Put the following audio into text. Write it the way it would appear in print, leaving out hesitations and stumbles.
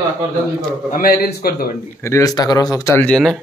ଆମେ ରିଲ୍ସ କରିଦେବା। ରିଲ୍ସ ତାଙ୍କର ସବୁ ଚାଲିଛି ଏନେ।